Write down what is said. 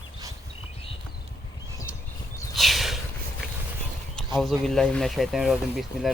আউযুবিল্লাহি মিনাশ শাইতানির রাজিম, বিসমিল্লাহির।